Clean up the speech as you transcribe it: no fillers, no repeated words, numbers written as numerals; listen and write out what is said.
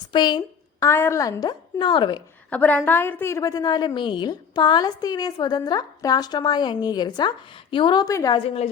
Spain, Ireland, Norway. അപ്പോൾ 2024 മെയ്യിൽ പാലസ്തീനെ സ്വതന്ത്ര രാഷ്ട്രമായി അംഗീകരിച്ച യൂറോപ്യൻ രാജ്യങ്ങളെ.